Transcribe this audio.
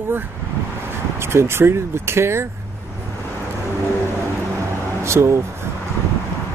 It's been treated with care. So.